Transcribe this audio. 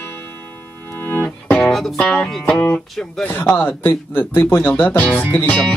Надо вспомнить, чем Даня. А, ты понял, да, там с кликом?